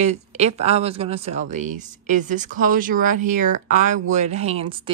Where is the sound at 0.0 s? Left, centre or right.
Right.